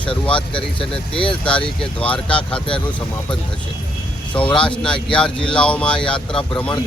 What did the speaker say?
શરૂઆત કરી છે અને 13 તારીખે દ્વારકા ખાતે એનું સમાપન થશે. સૌરાષ્ટ્રના 11 જિલ્લાઓમાં યાત્રા ભ્રમણ.